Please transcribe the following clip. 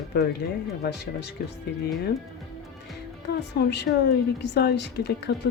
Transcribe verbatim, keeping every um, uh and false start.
Böyle yavaş yavaş göstereyim. Daha sonra şöyle güzel bir şekilde katlı.